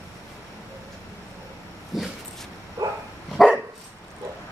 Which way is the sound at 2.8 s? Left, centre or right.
Right.